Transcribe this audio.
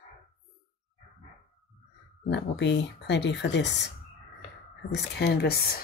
And that will be plenty for this canvas.